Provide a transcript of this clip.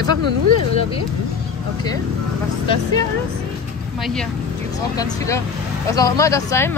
Einfach nur Nudeln, oder wie? Okay. Was ist das hier alles? Guck mal hier, gibt es auch ganz viele, was auch immer das sein